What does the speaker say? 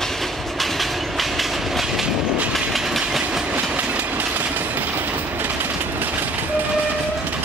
(no speech)